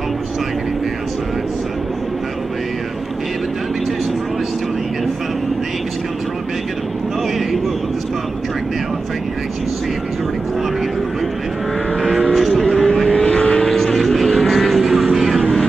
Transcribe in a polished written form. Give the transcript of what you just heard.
Was taking him now, so it's that'll be. Yeah, but don't be too surprised, Johnny, if Angus comes right back at him. Oh yeah, he will at this part of the track now. In fact, you can actually see him. He's already climbing into the loop lip, which is not going to like. Excuse me, I'm here.